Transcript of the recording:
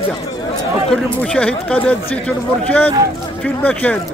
وكل مشاهد قناة زيتون مرجان في المكان.